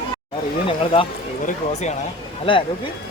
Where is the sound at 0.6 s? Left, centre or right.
Centre.